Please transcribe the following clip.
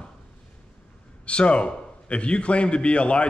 So, if you claim to be a lie